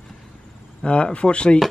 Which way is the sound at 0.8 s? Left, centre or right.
Left.